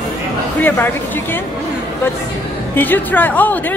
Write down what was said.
Korean barbecue chicken? But did you try? Oh, there's